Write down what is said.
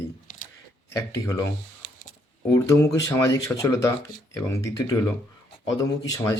একটি হলো ঊর্ধ্বমুখী সামাজিক সচ্ছলতা এবং দ্বিতীয়টি হলো অধোমুখী সামাজিক।